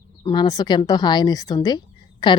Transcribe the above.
మనసుకు ఎంతో హాయినిస్తుంది.